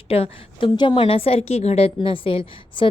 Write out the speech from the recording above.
तुमच्या मनासारखी घडत नसेल.